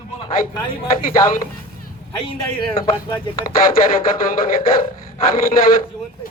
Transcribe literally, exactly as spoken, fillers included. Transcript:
हाई काळी माती आम्ही हाई इंदाई पाच पाच एकर, चार चार एकर, दोन दोन एकर आम्ही इंदावर. जिवंत.